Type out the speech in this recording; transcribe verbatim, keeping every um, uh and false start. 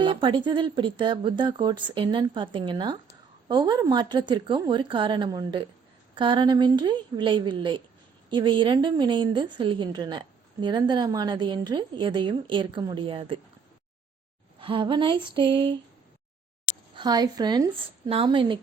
படித்ததில் பிடித்த புத்தா கோட்ஸ் என்னன்னு பார்த்தீங்கன்னா, ஒவ்வொரு மாற்றத்திற்கும் ஒரு காரணம் உண்டு. காரணமின்றி விளைவில்லை. இவை இரண்டும் இணைந்து செல்கின்றன. நிரந்தரமானது என்று எதையும் ஏற்க முடியாது. Have a nice day. Hi friends, நாம் இன்னைக்கு.